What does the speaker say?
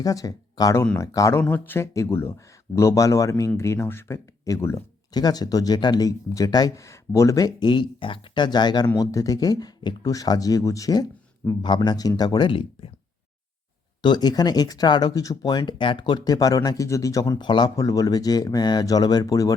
ঠিক আছে? কারণ নয়, কারণ হচ্ছে এগুলো, global warming, green house effect, এগুলো, ঠিক আছে? তো যেটাই বলবে এই একটা জায়গার মধ্যে থেকে একটু সাজিয়ে গুছিয়ে ভাবনা চিন্তা করে লিখবে। তো এখানে এক্সট্রা আরও কিছু পয়েন্ট অ্যাড করতে পারো নাকি, যদি যখন ফলাফল বলবে যে জলবায়ুর পরিবর্তন।